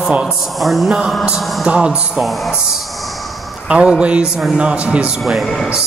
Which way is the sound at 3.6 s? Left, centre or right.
Centre.